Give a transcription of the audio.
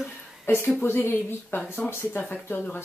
Est-ce que poser les limites, par exemple, c'est un facteur de